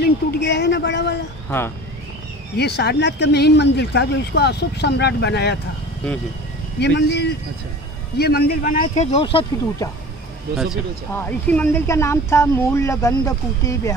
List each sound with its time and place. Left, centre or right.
0.0 s speech: left
2.5 s speech: left
6.8 s speech: left
11.1 s speech: centre